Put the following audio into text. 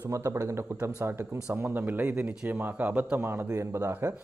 சுமத்தப்படுகின்ற குற்றம் சாட்டுக்கும் சம்பந்தமில்லை, இது நிச்சயமாக அபத்தமானது என்பதாக.